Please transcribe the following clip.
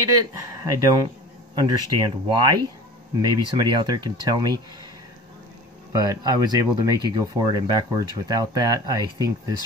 It. I don't understand why. Maybe somebody out there can tell me. But I was able to make it go forward and backwards without that. I think this